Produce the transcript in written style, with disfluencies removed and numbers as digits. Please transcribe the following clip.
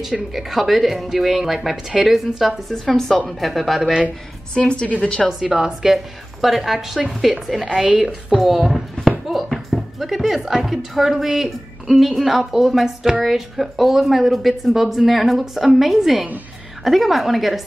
Kitchen cupboard and doing like my potatoes and stuff. This is from Salt and Pepper, by the way. Seems to be the Chelsea basket, but it actually fits an A4 book. Look at this. I could totally neaten up all of my storage, put all of my little bits and bobs in there, and it looks amazing. I think I might want to get a